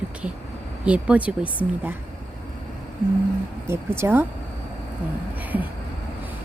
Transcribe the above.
이렇게 예뻐지고 있습니다. 예쁘죠? 네.